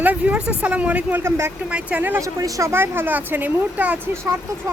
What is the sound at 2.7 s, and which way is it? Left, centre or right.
Speech, right.